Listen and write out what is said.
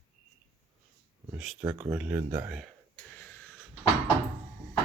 Ось так виглядає.